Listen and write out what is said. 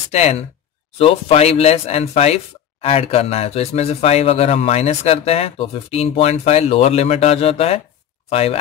10, so 5 less and 5 add करना है। तो इसमें से 5 अगर हम माइनस करते हैं तो 15.5 लोअर लिमिट आ जाता है, 5।